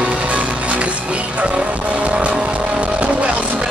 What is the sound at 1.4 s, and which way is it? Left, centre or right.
Vehicle, right.